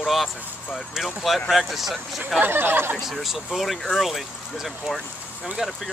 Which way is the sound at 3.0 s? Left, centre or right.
Centre.